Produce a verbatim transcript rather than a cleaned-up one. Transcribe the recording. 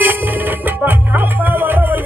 ಬಕ್ಕಪ್ಪ ವರವ.